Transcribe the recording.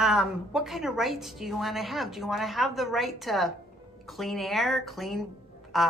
What kind of rights do you want to have? Do you want to have the right to clean air, clean